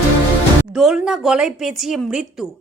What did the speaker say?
দোলনা গলায় পেঁচিয়ে মৃত্যু।